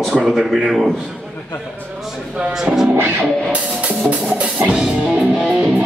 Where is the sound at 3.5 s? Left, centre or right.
Right.